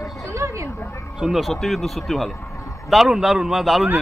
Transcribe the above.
সুন্দর কিন্তু। সুন্দর, সত্যি কিন্তু, সত্যি ভালো, দারুণ দারুণ, মানে দারুণ।